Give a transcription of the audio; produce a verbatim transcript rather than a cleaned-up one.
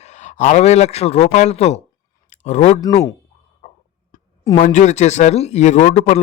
అరవై లక్షల రూపాయలతో రోడ్డును మంజూరు చేశారు. ఈ రోడ్డు పనులు.